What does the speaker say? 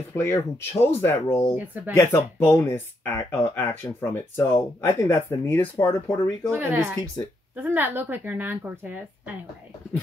Player who chose that role gets a bonus action from it. So I think that's the neatest part of Puerto Rico, and this keeps it. Doesn't that look like Hernan Cortez? Anyway.